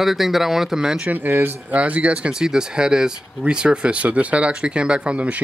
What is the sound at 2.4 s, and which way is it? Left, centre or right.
Speech, centre.